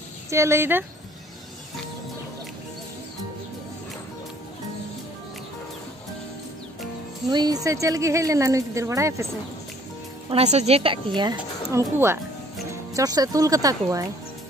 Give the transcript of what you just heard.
ᱪᱮᱫ ᱞᱟᱹᱭᱫᱟ? ᱱᱩᱭ ᱥᱮ ᱪᱮᱫ ᱞᱟᱹᱜᱤᱫ ᱦᱮᱡ ᱞᱮᱱᱟ ᱱᱩᱭ ᱜᱤᱫᱟᱹᱨ, ᱵᱟᱲᱟᱭ ᱯᱮ ᱥᱮ? ᱚᱱᱟ ᱥᱮ ᱡᱮ ᱠᱟᱜ ᱠᱮᱭᱟ ᱩᱱᱠᱩᱣᱟᱜ ᱪᱚᱴ ᱥᱮᱫ ᱛᱩᱞ ᱠᱟᱛᱟ ᱠᱚᱣᱟᱭ᱾